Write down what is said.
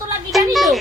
তোলা গিটা নিল।